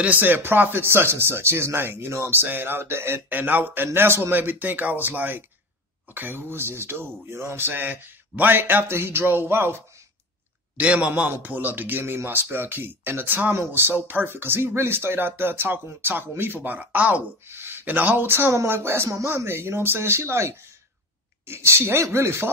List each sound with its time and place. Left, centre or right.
0.0 s speech: right
0.8 s speech: right
3.3 s speech: right
10.8 s a man's voice: right
11.2 s speech: right
12.0 s speech: right
17.5 s a sound: right
17.8 s speech: right